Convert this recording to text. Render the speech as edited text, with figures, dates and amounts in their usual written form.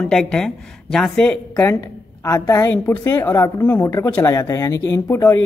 Contact है जहाँ से करंट आता है इनपुट से और आउटपुट में मोटर को चला जाता है, यानी कि इनपुट और।